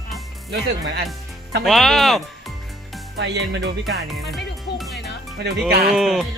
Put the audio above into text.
รู้สึกเหมือนอันทำไมมันดูเหมือนไฟเย็นมาดูพิการอย่างนั้น มันไม่ดูพุ่งเลยเนาะ มาดูพิการ โอ้